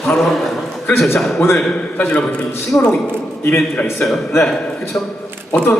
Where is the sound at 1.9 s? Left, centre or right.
Left.